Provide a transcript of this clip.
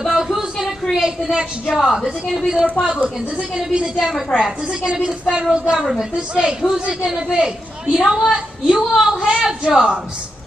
About who's going to create the next job. Is it going to be the Republicans? Is it going to be the Democrats? Is it going to be the federal government, the state? Who's it going to be? You know what? You all have jobs.